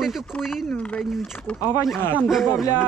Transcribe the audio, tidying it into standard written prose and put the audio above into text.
Эту куриную вонючку. А там добавляют.